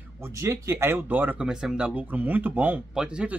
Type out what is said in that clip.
O dia que a Eudora começar a me dar lucro muito bom, pode ter certeza.